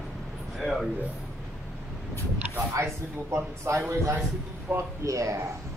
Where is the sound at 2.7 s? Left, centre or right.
Right.